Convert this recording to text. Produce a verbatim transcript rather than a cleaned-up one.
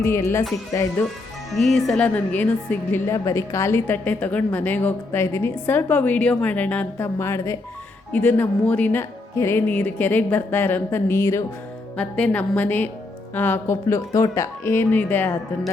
ಎಲ್ಲ ಸಿಗ್ತಾಯಿದ್ದು. ಈ ಸಲ ನನಗೇನು ಸಿಗಲಿಲ್ಲ, ಬರೀ ಖಾಲಿ ತಟ್ಟೆ ತೊಗೊಂಡು ಮನೆಗೆ ಹೋಗ್ತಾ ಇದ್ದೀನಿ. ಸ್ವಲ್ಪ ವೀಡಿಯೋ ಮಾಡೋಣ ಅಂತ ಮಾಡಿದೆ. ಇದು ನಮ್ಮೂರಿನ ಕೆರೆ ನೀರು, ಕೆರೆಗೆ ಬರ್ತಾ ಇರೋಂಥ ನೀರು, ಮತ್ತು ನಮ್ಮನೆ ಕೊಪ್ಪಲು ತೋಟ ಏನಿದೆ ಅದನ್ನು.